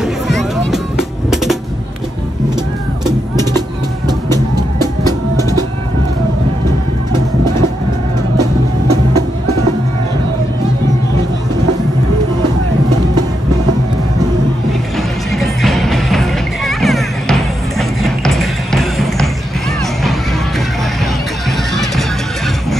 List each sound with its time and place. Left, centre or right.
0.0 s music: centre
4.7 s music: centre
15.3 s music: centre